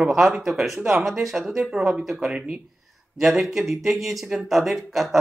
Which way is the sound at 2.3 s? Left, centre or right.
Centre.